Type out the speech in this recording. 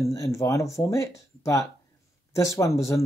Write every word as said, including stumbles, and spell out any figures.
In, in vinyl format, but this one was in.